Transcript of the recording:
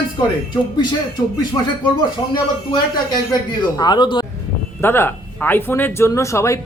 করে 24 মাসে করবো, সঙ্গে আবার 2000 টাকা ক্যাশব্যাক দিয়ে দেবো। আরও দাদা, আইফোনের জন্য সবাই।